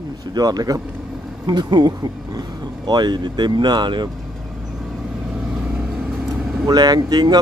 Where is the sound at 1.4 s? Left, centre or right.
Right.